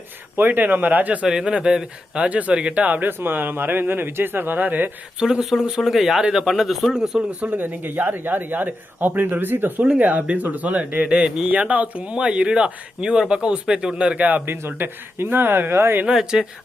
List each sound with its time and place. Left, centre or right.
0.3 s speech: right
1.2 s speech: centre
2.8 s speech: right
3.1 s speech: right
5.2 s a man's voice: centre
6.9 s speech: centre
7.3 s speech: right
7.6 s speech: right
10.0 s speech: right
14.2 s speech: right
14.4 s speech: right
16.0 s speech: centre